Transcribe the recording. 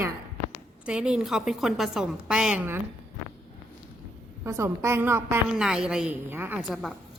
เจลินเขาเป็นคนผสมแป้งนะ ผสมแป้งนอกแป้งในอะไรอย่างเงี้ย อาจจะแบบ